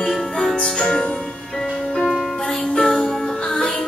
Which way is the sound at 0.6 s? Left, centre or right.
Left.